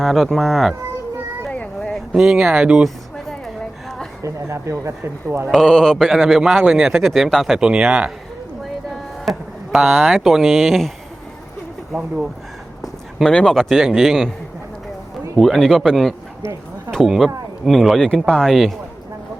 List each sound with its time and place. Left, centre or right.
0.0 s speech: centre
2.1 s speech: centre
4.2 s speech: right
5.5 s speech: centre
6.8 s speech: centre
9.2 s speech: centre
11.9 s speech: centre
12.8 s a sound: centre
13.3 s speech: centre
15.4 s speech: centre